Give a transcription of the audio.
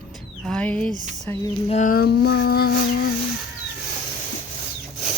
Ay sa'yo lamang.